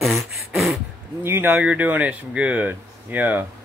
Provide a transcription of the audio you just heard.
You know you're doing it some good. Yeah.